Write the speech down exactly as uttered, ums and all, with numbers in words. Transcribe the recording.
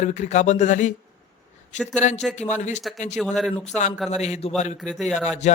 विक्री का बंद झाली? शेतकऱ्यांचे किमान वीस टक्क्यांचे होणारे नुकसान करणारे हे दुबार विक्रेते या राज्यात.